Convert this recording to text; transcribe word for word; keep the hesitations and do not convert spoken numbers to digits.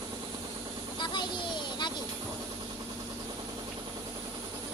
Kapai ki nagi.